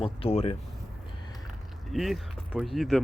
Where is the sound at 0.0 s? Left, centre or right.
Left.